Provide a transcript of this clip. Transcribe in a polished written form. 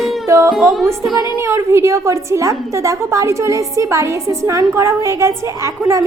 তো ও বুঝতে পারেনি ওর ভিডিও করছিলাম। তো দেখো বাড়ি চলে এসেছি, বাড়ি এসে স্নান করা হয়ে গেছে। এখন আমি